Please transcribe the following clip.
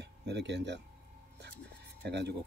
이렇게 이제 딱 해가지고.